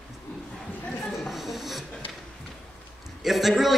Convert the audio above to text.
If the grill